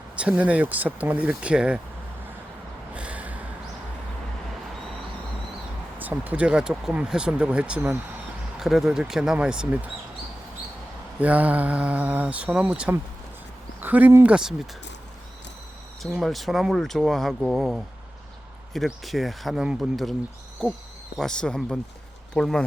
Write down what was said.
천년의 역사 동안 이렇게 참 부재가 조금 훼손되고 했지만 그래도 이렇게 남아 있습니다. 이야, 소나무 참 그림 같습니다. 정말 소나무를 좋아하고 이렇게 하는 분들은 꼭 와서 한번 볼만.